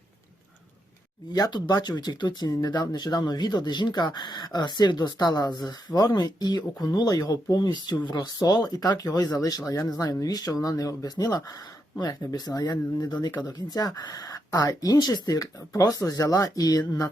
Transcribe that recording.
Я тут бачив у Тіктоці нещодавно відео, де жінка сир достала з форми і окунула його повністю в розсол і так його і залишила. Я не знаю, навіщо, вона не об'яснила. Ну, як не об'яснила, я не доникав до кінця. А інший сир просто взяла і.